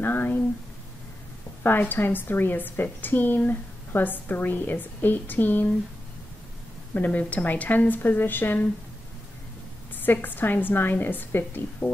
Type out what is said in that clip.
9. 5 times 3 is 15, plus 3 is 18. I'm going to move to my tens position. 6 times 9 is 54.